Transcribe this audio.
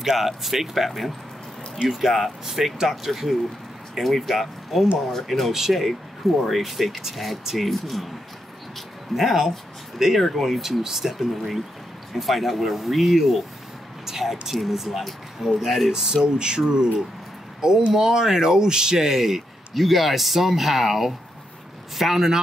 Got fake Batman, you've got fake Doctor Who, and we've got Omar and O'Shea, who are a fake tag team. Now, they are going to step in the ring and find out what a real tag team is like. Oh, that is so true. Omar and O'Shea, you guys somehow found an